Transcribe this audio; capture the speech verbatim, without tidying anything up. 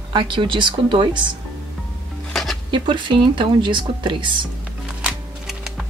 Aqui o disco dois. E por fim, então, o disco três.